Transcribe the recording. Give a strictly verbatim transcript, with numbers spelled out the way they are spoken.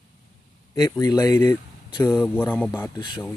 It related to what I'm about to show.